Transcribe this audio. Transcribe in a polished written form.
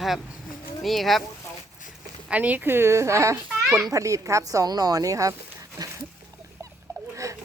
ครับ นี่ครับ อันนี้คือผลผลิตครับสองหน่อนี่ครับ